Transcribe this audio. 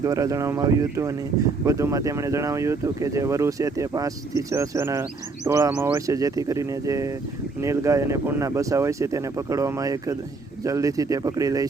દ્વારા જણાવવામાં આવ્યું હતું. અને વધુમાં તેમણે જણાવ્યું હતું કે જે વરુ છે તે 5થી 6 છના ટોળામાં હોય છે, જેથી કરીને જે નીલગાય અને પૂંડના બસા હોય છે તેને પકડવામાં એક જલ્દીથી તે પકડી લે.